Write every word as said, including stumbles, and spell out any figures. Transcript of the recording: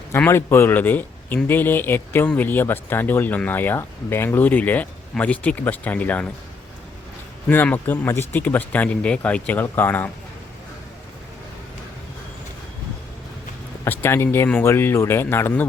നമ്മളിപ്പോഴുള്ളത് ഇന്ത്യയിലെ ഏറ്റവും വലിയ ബസ് സ്റ്റാൻഡുകളിലൊന്നായ ബാംഗ്ലൂരിലെ മജസ്റ്റിക് ബസ് സ്റ്റാൻഡിലാണ്. ഇന്ന് നമുക്ക് മജസ്റ്റിക് ബസ് സ്റ്റാൻഡിന്റെ കാഴ്ചകൾ കാണാം. ബസ് സ്റ്റാൻഡിന്റെ മുകളിലൂടെ നടന്നു.